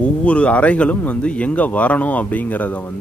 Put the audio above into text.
ஒவ்வொரு அறைகளும் வந்து எங்கே வரணும் அப்படிங்கிறத வந்து.